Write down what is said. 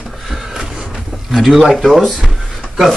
I do like those. Got